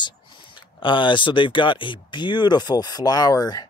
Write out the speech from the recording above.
So they've got a beautiful flower.